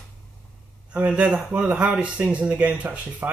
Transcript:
I mean, they're one of the hardest things in the game to actually fight.